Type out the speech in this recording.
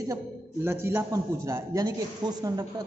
जब लचीलापन पूछ रहा है, यानी कि एक ठोस कंडक्टर।